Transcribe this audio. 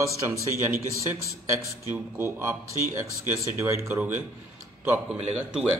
First term से, यानी कि 6x cube को आप 3x square से डिवाइड करोगे तो आपको मिलेगा 2x।